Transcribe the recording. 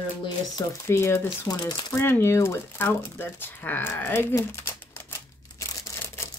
Lia Sophia. This one is brand new without the tag.